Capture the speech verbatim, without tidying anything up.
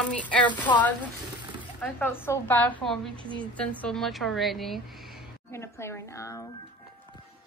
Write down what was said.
Me AirPods, which I felt so bad for because he's done so much already. I'm gonna play right now.